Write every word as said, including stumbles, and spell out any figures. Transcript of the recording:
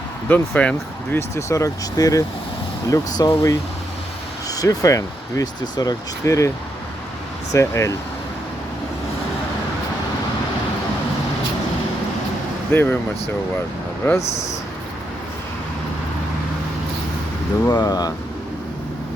Донфенг двісті сорок чотири люксовий. Шифенг двісті сорок чотири C L. Дивимося уважно. Раз. Два.